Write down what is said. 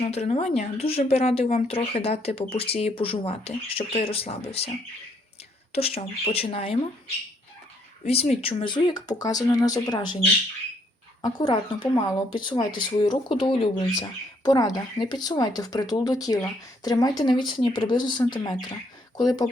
Тренування дуже би радив вам трохи дати папужці її пожувати, щоб той розслабився. То що, починаємо? Візьміть чумизу, як показано на зображенні. Акуратно, помалу підсувайте свою руку до улюбленця. Порада: не підсувайте впритул до тіла, тримайте на відстані приблизно сантиметра. Коли